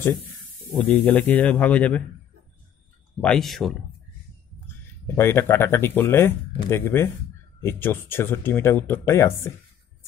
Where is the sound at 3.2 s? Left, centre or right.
Centre.